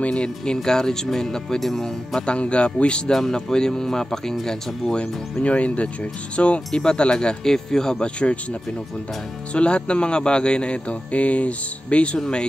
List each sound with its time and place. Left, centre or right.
0.1 s speech: centre
2.2 s speech: left
3.1 s speech: centre
5.0 s speech: left